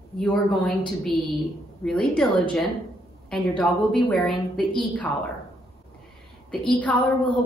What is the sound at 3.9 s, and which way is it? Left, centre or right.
Speech, centre.